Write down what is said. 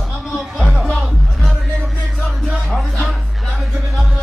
My motherfucking problem. Another nigga bitch on the track. On the track. Diamond dripping.